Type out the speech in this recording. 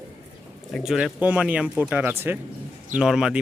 এক জোড়া পোমানিয়াম পোটার আছে, নর্মাদি।